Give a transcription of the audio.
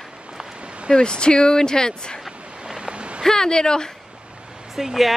It was too intense. Huh, little. Say yeah.